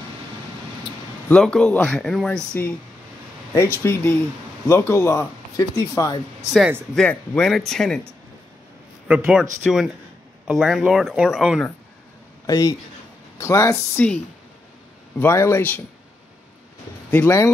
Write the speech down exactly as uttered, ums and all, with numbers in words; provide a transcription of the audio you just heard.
Local law, N Y C H P D, local law fifty-five says that when a tenant reports to an, a landlord or owner a Class C violation, the landlord